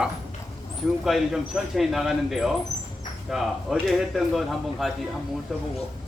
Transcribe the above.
지금까지는 좀 천천히 나가는데요. 자, 어제 했던 것 한번 같이 한번 훑어보고.